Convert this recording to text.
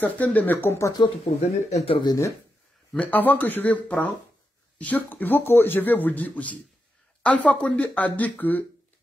Certains de mes compatriotes pour venir intervenir, mais avant que je vais prendre, il faut que je vais vous dire aussi. Alpha Condé a dit que